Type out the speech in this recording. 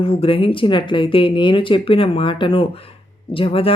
గ్రహించినట్లయితే నేను చెప్పిన మాటను.